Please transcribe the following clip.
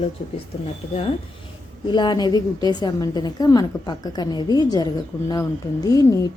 చూపిస్తున్నట్టుగా ఇలా అనేది కుట్టేసామంటే కనుక మనకు పక్కకు అనేది జరగకుండా ఉంటుంది. నీట్.